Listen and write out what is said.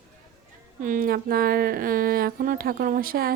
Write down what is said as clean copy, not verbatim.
আপনার এখনও ঠাকুরমশাই।